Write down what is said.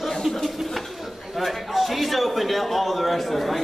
All right, she's opened up all the rest of them.